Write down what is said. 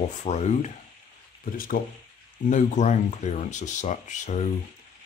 Off-road, but it's got no ground clearance as such, so